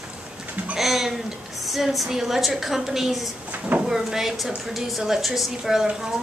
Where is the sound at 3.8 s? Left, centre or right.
Centre.